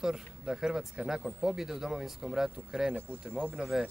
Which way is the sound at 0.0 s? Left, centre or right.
Centre.